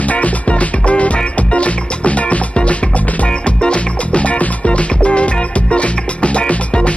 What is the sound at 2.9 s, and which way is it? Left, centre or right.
Music, left.